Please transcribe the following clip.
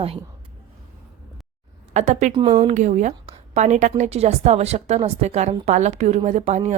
नाही. आता पीठ मळून घेऊया. पाणी टाकण्याची जास्त आवश्यकता नसते, कारण पालक प्युरीमध्ये पाणी.